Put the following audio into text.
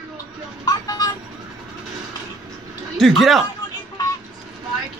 Dude, get out.